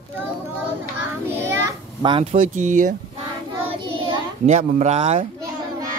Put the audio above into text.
បានធ្វើជាអ្នកបម្រើ។